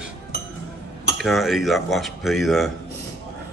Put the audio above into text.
Can't eat that last pea there.